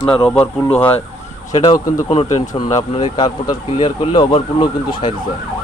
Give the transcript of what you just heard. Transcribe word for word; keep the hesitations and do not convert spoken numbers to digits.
আপনার ওভারপুলও হয়, সেটাও কিন্তু কোনো টেনশন না। আপনার এই কার্পোটার ক্লিয়ার করলে ওভারপুলও কিন্তু সাইজ যায়।